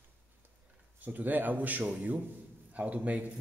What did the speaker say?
So today I will show you how to make